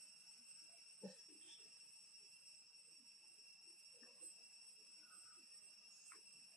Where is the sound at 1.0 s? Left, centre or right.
Centre.